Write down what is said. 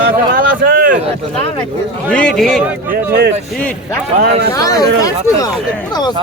Hit hit hit hit.